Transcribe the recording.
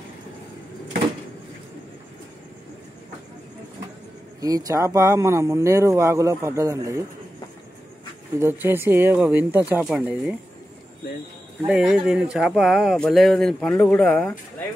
ఈ చేప మన మున్నేరు వాగులో పడ్డదండి. ఇది వచ్చేసి ఒక వింత చేప అండి. ఇది అంటే దీని చేప భలే, దీని పండ్లు కూడా.